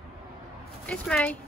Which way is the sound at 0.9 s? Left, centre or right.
Centre.